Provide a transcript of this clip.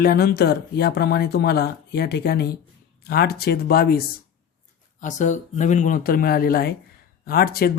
सोडल्यानंतर याप्रमाणे तुम्हाला या ठिकाणी 8/22 असं नवीन गुणोत्तर मिळालेलं आहे. 8 छेद.